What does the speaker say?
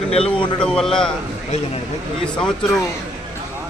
నిల్వ ఉండడం వల్ల ఈ సంవత్సరం.